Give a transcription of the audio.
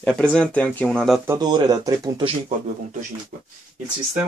È presente anche un adattatore da 3.5 a 2.5. Il sistema